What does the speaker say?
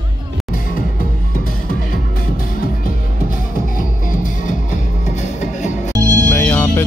मैं यहाँ पे।